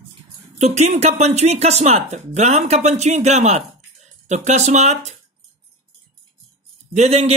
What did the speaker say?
तो किम का पंचमी कस्मात, ग्राम का पंचमी ग्रामात, तो कस्मात दे देंगे।